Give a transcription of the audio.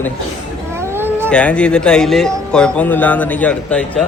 Scan ചെയ്തിട്ട് അതിൽ കുഴപ്പമൊന്നുമില്ലാന്നുണ്ടെങ്കിൽ അടുത്ത ആഴ്ച.